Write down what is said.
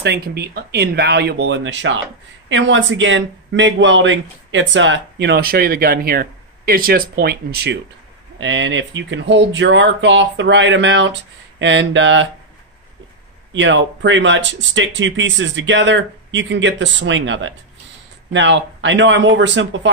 Thing can be invaluable in the shop. And once again, MIG welding, it's, you know, I'll show you the gun here. It's just point and shoot. And if you can hold your arc off the right amount and, you know, pretty much stick two pieces together, you can get the swing of it. Now, I know I'm oversimplifying.